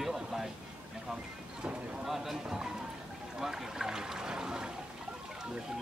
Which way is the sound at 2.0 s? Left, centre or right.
Centre.